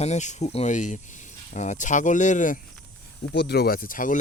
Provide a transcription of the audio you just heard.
এখানে ওই ছাগলের উপদ্রব আছে, ছাগল।